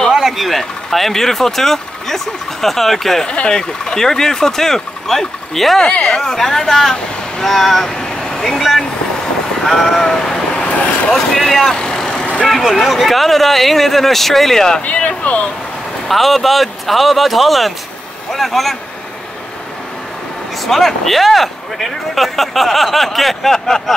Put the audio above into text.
You are lucky man. I am beautiful too? Yes. Okay, thank you. You're beautiful too. Why? Yeah. Yes. Canada, England, Australia. Beautiful. Okay. Canada, England and Australia. Beautiful. How about Holland? Holland, Holland. This Holland? Yeah. Very good, very good. Okay.